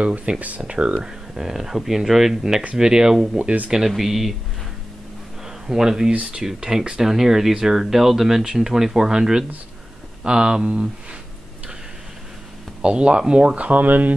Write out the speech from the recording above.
ThinkCentre, and hope you enjoyed. Next video is going to be one of these two tanks down here. These are Dell Dimension 2400s. A lot more common